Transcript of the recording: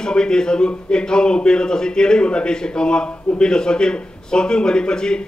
सबै देशहरू एक ठाउँमा उभिएर, जस्तै 13वटा देश एक ठाउँमा उभिन सक्यौँ भनेपछि।